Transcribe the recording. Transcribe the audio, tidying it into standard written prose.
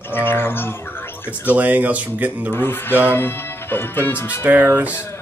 It's delaying us from getting the roof done, but we put in some stairs.